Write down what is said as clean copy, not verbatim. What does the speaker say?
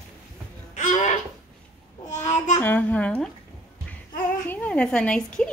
Uh-huh. Yeah, that's a nice kitty.